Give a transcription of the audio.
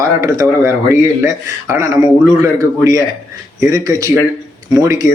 பாராட்டுறத தவிர வேறு வழியே இல்லை. ஆனால் நம்ம உள்ளூரில் இருக்கக்கூடிய எதிர்க்கட்சிகள் மோடிக்கு.